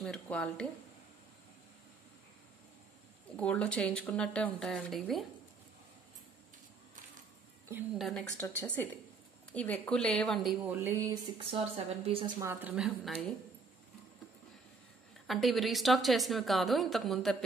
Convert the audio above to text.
మీరు క్వాలిటీ గోల్డ్లో చేయించుకున్నట్టే ఉంటాయండి ఇవి. అండ్ నెక్స్ట్ వచ్చేసి ఇది. ఇవి ఎక్కువ లేవండి, only 6 or 7 pieces మాత్రమే ఉన్నాయి. అంటే ఇవి రీస్టాక్ చేసినవి కాదు, ఇంతకు ముందు.